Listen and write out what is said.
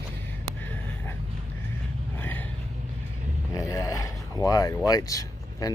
Yeah, wide whites.